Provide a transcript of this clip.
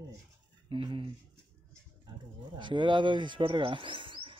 శివరాత్రి తీసి పెట్టరుగా.